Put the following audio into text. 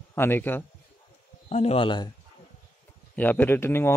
आने वाला है। यहाँ पे रिटर्निंग।